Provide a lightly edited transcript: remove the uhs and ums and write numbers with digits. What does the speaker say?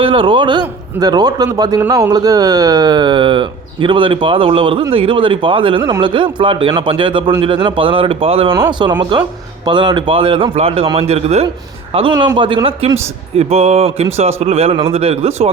இதில் ரோடு, இந்த ரோட்லேருந்து பார்த்தீங்கன்னா உங்களுக்கு 20 அடி பாதை உள்ள வருது. இந்த 20 அடி பாதையிலேருந்து நம்மளுக்கு ஃப்ளாட், ஏன்னா பஞ்சாயத்து அப்ரூவல்னு சொல்லி 16 அடி பாதை வேணும். ஸோ நமக்கு 16 அடி பாதையில் தான் ஃப்ளாட்டு அமைஞ்சிருக்குது. அதுவும் இல்லாமல் பார்த்தீங்கன்னா கிம்ஸ், இப்போது கிம்ஸ் ஹாஸ்பிட்டல் வேலை நடந்துகிட்டே இருக்குது. ஸோ.